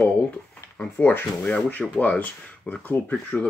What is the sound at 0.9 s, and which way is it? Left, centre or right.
Speech, left.